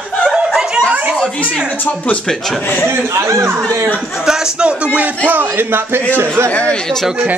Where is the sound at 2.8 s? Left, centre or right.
Right.